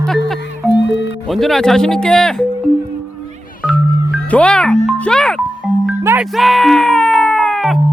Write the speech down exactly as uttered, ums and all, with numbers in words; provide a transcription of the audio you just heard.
언제나 자신 있게. 좋아! 샷! 나이스!